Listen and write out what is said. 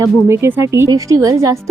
या भूमिकेसाठी सृष्टीवर जास्त.